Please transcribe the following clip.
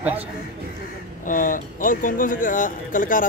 पहचान। और कौन कौन से कलाकार?